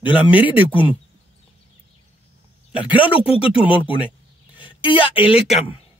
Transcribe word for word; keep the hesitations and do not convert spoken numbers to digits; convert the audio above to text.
De la mairie de Kounou. La grande cour que tout le monde connaît. Il y a Elecam.